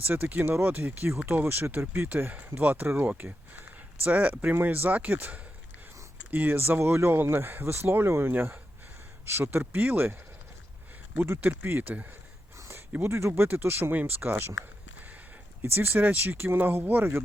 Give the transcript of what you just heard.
Це такий народ, який готовий ще терпіти 2-3 роки. Це прямий закид і завуальоване висловлювання, що терпіли, будуть терпіти і будуть робити те, що ми їм скажемо. І ці всі речі, які вона говорить,